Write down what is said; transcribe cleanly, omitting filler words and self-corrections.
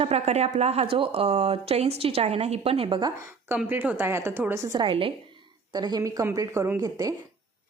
अशा प्रकारे आपला हा जो चैन स्टिच आहे ना, ही पण हे बघा कंप्लीट होत आहे. आता थोडंसंच राहिलं आहे, तर हे मी कंप्लीट करून घेते.